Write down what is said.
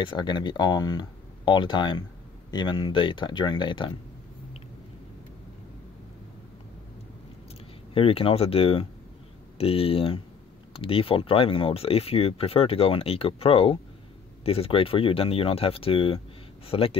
Are going to be on all the time, even daytime, during daytime. Here you can also do the default driving mode. So if you prefer to go on EcoPro, this is great for you. Then you don't have to select